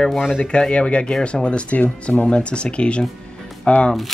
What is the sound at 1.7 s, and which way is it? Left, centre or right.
Speech, left.